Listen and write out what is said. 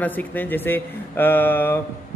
सीखते हैं। जैसे।